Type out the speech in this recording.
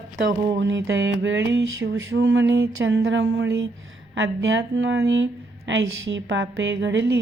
होऊनी तये वेळी शिव शिव म्हणे चंद्रमौळी. अज्ञानाने ऐशी पापे घडली.